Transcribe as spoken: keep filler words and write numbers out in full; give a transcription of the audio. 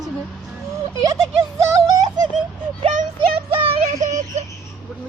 Я таки залисини, прям всем завидуется.